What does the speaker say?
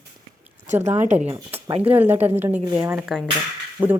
ചെറുതായിട്ട് അരിയണം. ഭയങ്കര വലുതായിട്ട് അരിഞ്ഞിട്ടുണ്ടെങ്കിൽ വേവാനൊക്കെ ഭയങ്കര ബുദ്ധിമുട്ട്.